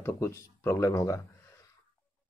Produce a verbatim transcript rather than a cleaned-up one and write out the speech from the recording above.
तो कुछ प्रॉब्लम होगा।